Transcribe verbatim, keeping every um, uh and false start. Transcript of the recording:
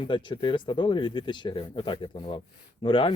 Дати чотириста доларів і дві тисячі гривень. Отак я планував. Ну реально.